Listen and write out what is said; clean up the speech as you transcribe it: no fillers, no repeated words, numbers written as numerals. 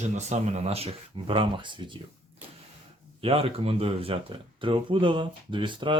Саме на наших брамах світів. Я рекомендую взяти три опудала, дві страти.